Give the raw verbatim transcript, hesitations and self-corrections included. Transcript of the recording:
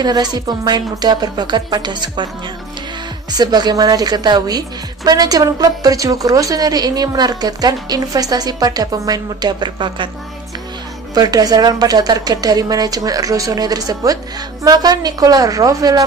Generasi pemain muda berbakat pada skuadnya. Sebagaimana diketahui, manajemen klub berjuluk Rossoneri ini menargetkan investasi pada pemain muda berbakat. Berdasarkan pada target dari manajemen Rossoneri tersebut, maka Nicola Rovella.